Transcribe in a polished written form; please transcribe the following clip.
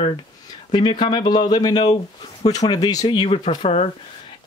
Leave me a comment below. Let me know which one of these that you would prefer.